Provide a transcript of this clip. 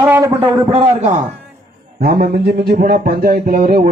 பாராளுமன்ற உறுப்பினரா இருக்கான். நாம மிஞ்சி மிஞ்சி போனா பஞ்சாயத்து தலைவர்,